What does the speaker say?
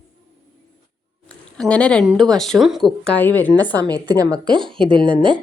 അങ്ങനെ രണ്ട് വശവും കുക്കായി വരുന്ന സമയത്ത് നമുക്ക് ഇതിൽ നിന്ന്